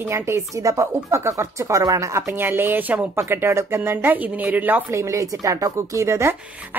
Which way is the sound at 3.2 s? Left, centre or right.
Right.